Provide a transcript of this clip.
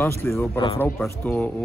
Landslið og bara frábært og.